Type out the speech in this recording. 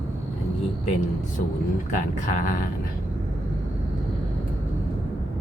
อันนี้เป็นศูนย์การค้านะ